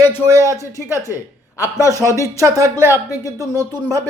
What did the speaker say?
হয়ে আছে, ঠিক আছে, আপনার সদিচ্ছা থাকলে আপনি কিন্তু নতুনভাবে।